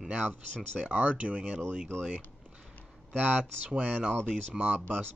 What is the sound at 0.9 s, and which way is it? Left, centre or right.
Speech, right.